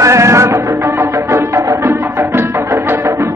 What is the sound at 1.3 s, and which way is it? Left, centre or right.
Music, right.